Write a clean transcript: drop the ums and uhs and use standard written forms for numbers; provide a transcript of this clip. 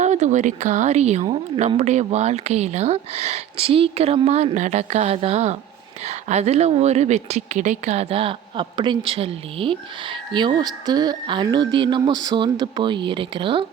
ஒரு காரியம் நம்முடைய வாழ்க்கையில் சீக்கிரமாக நடக்காதா, அதில் ஒரு வெற்றி கிடைக்காதா அப்படின்னு சொல்லி யோசித்து அனுதினமும் சோர்ந்து போய் இருக்கிற.